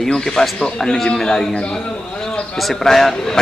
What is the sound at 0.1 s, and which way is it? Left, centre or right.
A man's voice, centre.